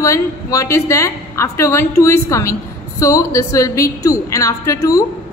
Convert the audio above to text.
1, what is there? After 1, 2 is coming. So this will be 2, and after 2,